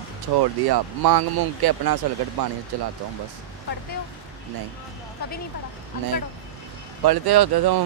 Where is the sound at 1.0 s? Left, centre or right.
Right.